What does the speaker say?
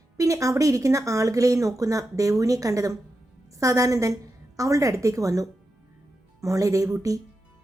പിന്നെ അവിടെ ഇരിക്കുന്ന ആളുകളെയും നോക്കുന്ന ദേവുവിനെ കണ്ടതും സദാനന്ദൻ അവളുടെ അടുത്തേക്ക് വന്നു. മോളെ ദേവൂട്ടി.